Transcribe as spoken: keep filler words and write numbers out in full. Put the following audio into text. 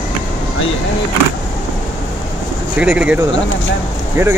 आइए। इकडे इकडे गेट होता ना, गेट.